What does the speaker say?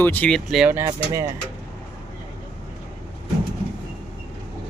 สู้ชีวิตแล้วนะครับแม่ๆ